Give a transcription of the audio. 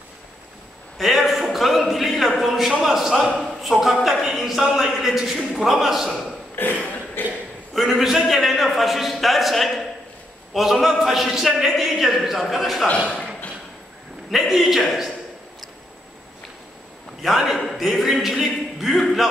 Eğer sokağın diliyle konuşamazsan sokaktaki insanla iletişim kuramazsın. Önümüze gelene faşist dersek o zaman faşiste ne diyeceğiz biz arkadaşlar? Ne diyeceğiz? Yani devrimcilik büyük laf.